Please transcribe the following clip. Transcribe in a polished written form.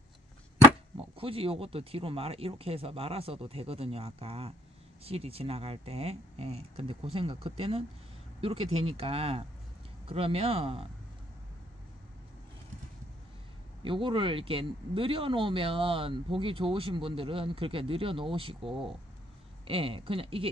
뭐 굳이 요것도 뒤로 이렇게 해서 말았어도 되거든요. 아까 실이 지나갈 때. 예, 근데 그 생각 그때는 이렇게 되니까 그러면 요거를 이렇게 늘려 놓으면 보기 좋으신 분들은 그렇게 늘려 놓으시고, 예, 그냥 이게.